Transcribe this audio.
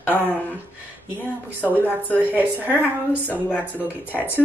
Yeah, so we about to head to her house and we about to go get tattooed.